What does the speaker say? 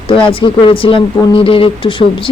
তো আজকে করেছিলাম পনিরের একটু সবজি।